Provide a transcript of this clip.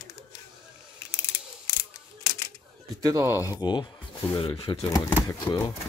이때다 하고 구매를 결정하게 됐고요.